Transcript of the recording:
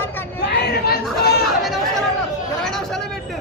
40 నిమిషాలు అన్నావు, 20 నిమిషాలు పెట్టు.